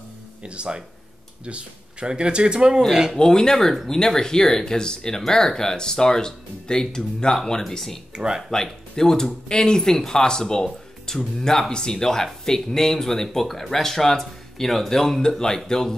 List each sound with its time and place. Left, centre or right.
0.4 s speech: right
2.9 s speech: centre
3.2 s speech: centre
8.1 s speech: right
8.9 s speech: centre